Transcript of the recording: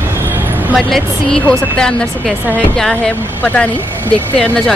But let's see, हो सकता है अंदर से कैसा है क्या है पता नहीं, देखते हैं अंदर जाके।